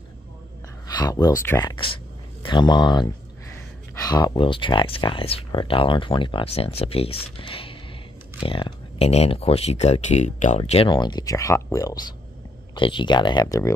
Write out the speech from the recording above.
Hot Wheels tracks. Come on. Hot Wheels tracks, guys, for $1.25 a piece. Yeah. And then, of course, you go to Dollar General and get your Hot Wheels, because you got to have the real.